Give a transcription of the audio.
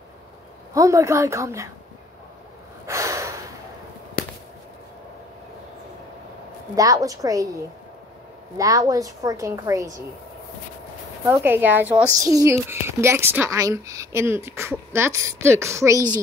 Oh my god, calm down. That was crazy. That was freaking crazy. Okay, guys, well, I'll see you next time. And that's the crazy.